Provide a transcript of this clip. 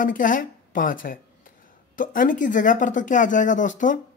क्या है? 5 है। तो n की जगह पर तो क्या आ जाएगा दोस्तों?